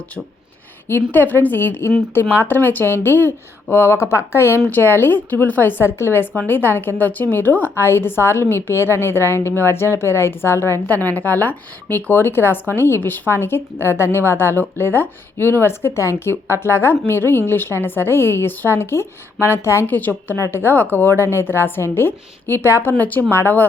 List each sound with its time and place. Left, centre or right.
1.1 s a woman's voice: left
10.8 s speech: left
19.9 s a woman's voice: left